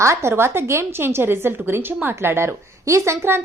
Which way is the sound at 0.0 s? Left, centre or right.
Right.